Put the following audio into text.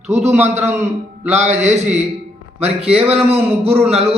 తూతు మంత్రం లాగా చేసి మరి కేవలము ముగ్గురు నలుగురు.